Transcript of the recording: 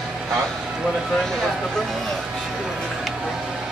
Huh? You wanna try the ghost pepper?